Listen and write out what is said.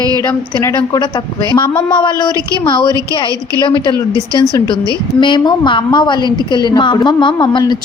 చేయడం, తినడం కూడా తక్కువే. మా అమ్మమ్మ వాళ్ళ ఊరికి మా ఊరికి 5 కిలోమీటర్లు డిస్టెన్స్ ఉంటుంది. మేము మా అమ్మ వాళ్ళ ఇంటికి వెళ్ళిన మా అమ్మమ్మ మమ్మల్ని.